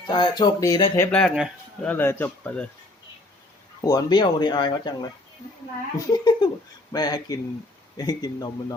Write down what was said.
ใช่โชคดีได้เทปแรกไง ก็เลยจบไปเลย หัวมันเบี้ยวดีอายเขาจังเลย ไม่เป็นไร แม่ให้กินนมมัน